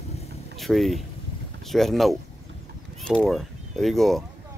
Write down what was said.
Three. Straighten out. Four. There you go.